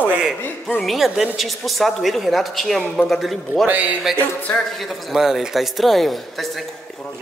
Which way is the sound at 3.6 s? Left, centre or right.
Right.